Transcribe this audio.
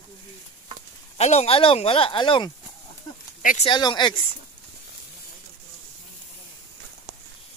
Along, along, wala, along. X si Along, X.